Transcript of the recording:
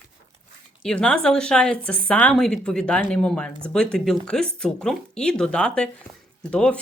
І в нас залишається самий відповідальний момент – збити білки з цукром і додати до